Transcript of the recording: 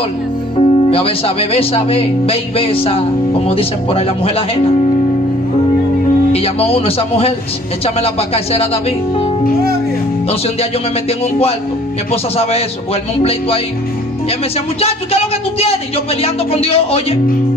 Ve a Betsabé, Betsabé, ve y besa, como dicen por ahí, la mujer ajena. Y llamó uno, esa mujer, échamela para acá, ese era David. Entonces un día yo me metí en un cuarto, mi esposa sabe eso, porque armó un pleito ahí. Y él me decía, muchacho, ¿qué es lo que tú tienes? Y yo peleando con Dios, oye.